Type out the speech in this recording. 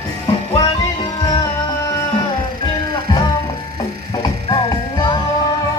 Walillahil hamd.